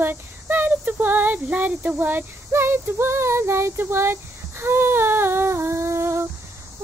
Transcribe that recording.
Light up the wood, light up the wood, light up the wood, light up the wood. Oh.